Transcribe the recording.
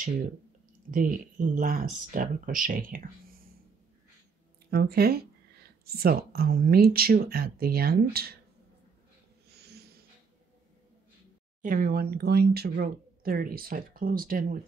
To the last double crochet here. Okay, so I'll meet you at the end. Everyone, going to row 30. So I've closed in with